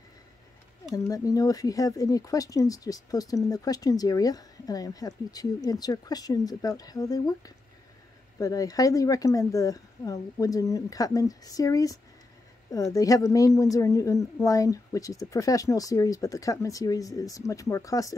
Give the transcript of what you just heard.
And let me know if you have any questions. Just post them in the questions area, and I am happy to answer questions about how they work. But I highly recommend the Winsor & Newton Cotman series. They have a main Winsor & Newton line, which is the professional series, but the Cotman series is much more cost